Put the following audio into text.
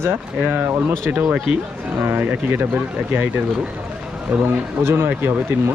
Almost এটাও একই গেটআপের, একই হাইটের গরু এবং ওজনও একই হবে 3 মণ।